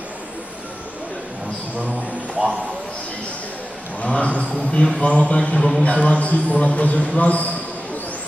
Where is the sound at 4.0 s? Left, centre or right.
Left.